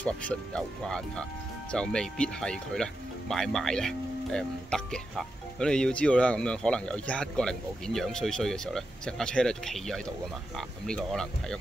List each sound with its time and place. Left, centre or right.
0.0 s speech: centre